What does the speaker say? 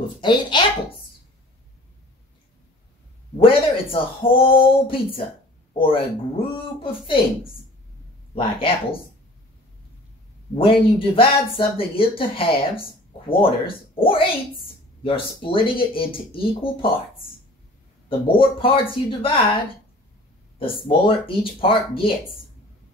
Of 8 apples. Whether it's a whole pizza or a group of things, like apples, when you divide something into halves, quarters, or eighths, you're splitting it into equal parts. The more parts you divide, the smaller each part gets.